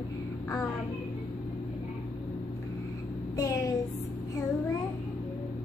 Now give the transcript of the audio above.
There's Hilwe.